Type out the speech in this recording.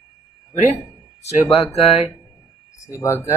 Apa dia? Sebagai